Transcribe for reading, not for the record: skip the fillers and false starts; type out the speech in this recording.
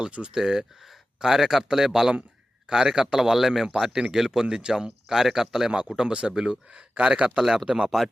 చూస్తే కార్యకర్తలే బలం, కార్యకర్తల వల్లే మేము పార్టీని గెలుపొందించాము, కార్యకర్తలే మా కుటుంబ సభ్యులు, కార్యకర్తలు లేకపోతే మా పార్టీ.